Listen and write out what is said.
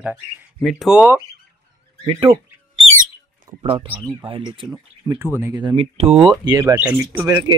है। मिट्ठू मिट्ठू कपड़ा उठा लूँ, बाहर ले चलूँ। मिट्ठू बनेगा, मिट्ठू ये बैठा है, मिट्ठू मेरे के।